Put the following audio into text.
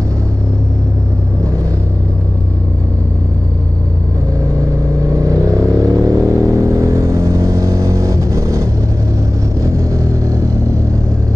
(no speech)